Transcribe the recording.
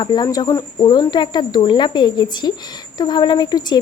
ভাবলাম যখন ওড়ন্ত একটা দোলনা পেয়ে গেছি, তো ভাবলাম একটু।